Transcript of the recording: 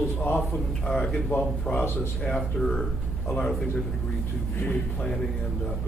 Often get involved in the process after a lot of things have been agreed to between planning and